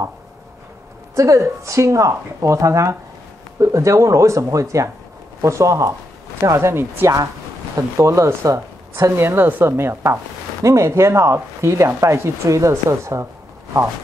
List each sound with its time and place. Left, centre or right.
1.1 s speech: right